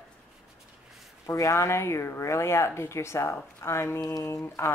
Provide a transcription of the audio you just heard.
Brianna, you really outdid yourself. I mean,